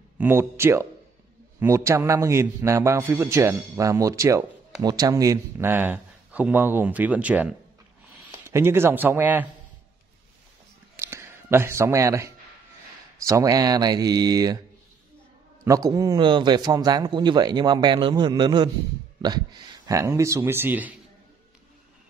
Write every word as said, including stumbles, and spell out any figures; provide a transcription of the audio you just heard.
một triệu một trăm năm mươi nghìn là bao phí vận chuyển và một triệu một trăm nghìn là không bao gồm phí vận chuyển. Thế những cái dòng sáu mươi A đây, sáu mươi A đây, sáu mươi A này thì nó cũng về form dáng nó cũng như vậy, nhưng mà ampe lớn hơn, lớn hơn. Đây, hãng Mitsubishi đây.